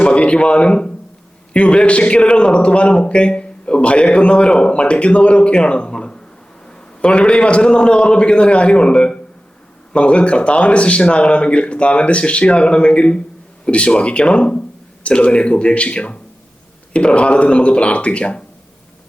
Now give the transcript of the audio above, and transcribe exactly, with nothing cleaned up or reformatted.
വഹിക്കുവാനും ഈ ഉപേക്ഷിക്കലുകൾ നടത്തുവാനും ഒക്കെ ഭയക്കുന്നവരോ മടിക്കുന്നവരോ ഒക്കെയാണ് നമ്മൾ. അതുകൊണ്ട് ഇവിടെ ഈ വചനം നമ്മളെ ഓർമ്മിപ്പിക്കുന്ന ഒരു കാര്യമുണ്ട്. നമുക്ക് കർത്താവിന്റെ ശിഷ്യനാകണമെങ്കിൽ, കർത്താവിന്റെ ശിഷ്യയാകണമെങ്കിൽ കുരിശ് വഹിക്കണം, ചിലതിനെയൊക്കെ ഉപേക്ഷിക്കണം. ഈ പ്രഭാതത്തിൽ നമുക്ക് പ്രാർത്ഥിക്കാം.